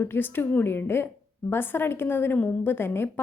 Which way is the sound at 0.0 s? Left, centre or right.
Left.